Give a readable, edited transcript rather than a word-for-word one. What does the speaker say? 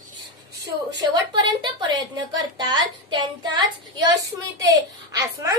शेवटपर्यंत प्रयत्न करतात त्यांनाच यश मिळते. आसमान.